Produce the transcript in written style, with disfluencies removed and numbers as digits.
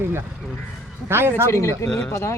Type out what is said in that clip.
காயை செடிங்களுக்கு நீர் பதம்.